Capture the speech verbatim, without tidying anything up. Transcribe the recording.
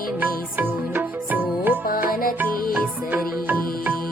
ಮೇಸೋನು ಸೋಪಾನ ಕೇಸರಿಯೇ.